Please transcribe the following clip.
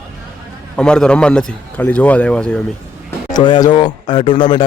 અમારે તો રમવાનું નથી, ખાલી જોવા જ આવ્યા છે અમે. તો અહીંયા જોવો, અહીંયા ટુર્નામેન્ટ.